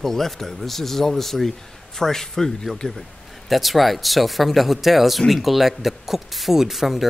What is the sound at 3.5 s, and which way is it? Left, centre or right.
Speech, centre.